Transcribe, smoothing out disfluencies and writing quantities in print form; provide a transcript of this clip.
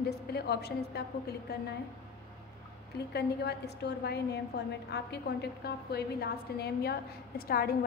Display option, इस पर आपको क्लिक करना है। क्लिक करने के बाद store by name format, आपके कॉन्टैक्ट का आप कोई भी लास्ट नेम या स्टार्टिंग।